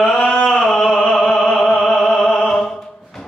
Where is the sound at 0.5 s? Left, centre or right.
Centre.